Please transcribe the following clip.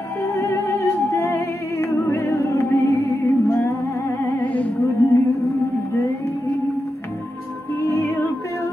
Thursday will be my good news day. He'll fill.